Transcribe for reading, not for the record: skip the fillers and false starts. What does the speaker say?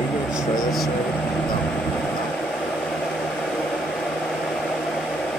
Stratosphere. No, no.